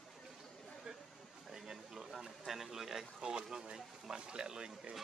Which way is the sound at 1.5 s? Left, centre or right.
Centre.